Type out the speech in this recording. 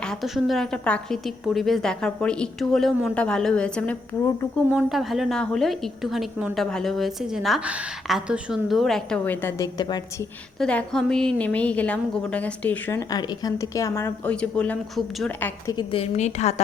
এত সুন্দর একটা প্রাকৃতিক পরিবেশ দেখার পরে একটু হলেও মনটা ভালো হয়েছে, মানে পুরোটুকু মনটা ভালো না হলেও একটুখানি মনটা ভালো হয়েছে যে না, এত সুন্দর একটা ওয়েদার দেখতে পাচ্ছি। তো দেখো আমি নেমেই গেলাম গোবরডাঙ্গা স্টেশন। আর এখান থেকে আমার ওই যে বললাম খুব জোর 1 থেকে 1.5 মিনিট হাঁটা।